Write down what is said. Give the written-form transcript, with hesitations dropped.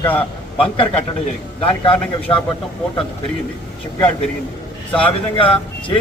Bunker కట్టడం జరిగింది. దాని కారణంగా విశాఖపట్నం పోర్ట్ అంత పెరిగింది, షిప్ యార్డ్ పెరిగింది. సో ఆ విధంగా.